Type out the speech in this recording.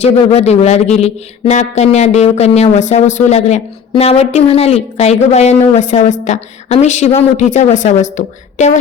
बरोबर देवळात गेली. नागकन्या देवकन्या वसा वसू लागल्या. नावडती म्हणाली, काय ग बायानो वसा वसता? आम्ही शिवा मुठीचा वसा वसतो. तेव्हा.